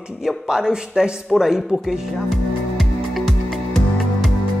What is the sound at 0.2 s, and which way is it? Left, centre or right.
Speech, centre.